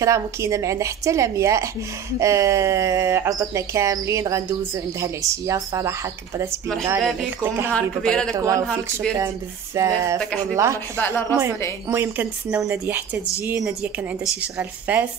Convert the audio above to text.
إكرام وكاينه معنا حتى لمياء. عرضتنا كاملين غندوزو عندها العشية، صراحة كبرات بينا. مرحبا بكم، نهار كبير هذاك هو نهار كبير. شكرا بزاف والله. مرحبا على الراس والعين. المهم كنتسناو ناديه حتى تجي. ناديه كان عندها شي شغل فاس.